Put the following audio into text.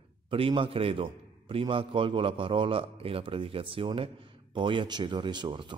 Prima credo, prima accolgo la parola e la predicazione, poi accedo al risorto.